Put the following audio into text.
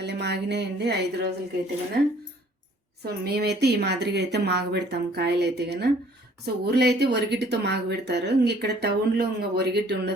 మళ్ళీ మాగినాయండి 5 రోజులకైతే కనుక. సో మేమైతే ఈ మాదిరిగా అయితే మాగబెడతాం కాయలు అయితే కనుక. సో ఊర్లో అయితే ఒరిగిడ్డితో మాగబెడతారు, ఇంక ఇక్కడ టౌన్లో ఇంకా ఒరిగిడ్డి ఉండదు.